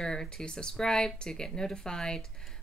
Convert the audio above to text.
To subscribe to get notified.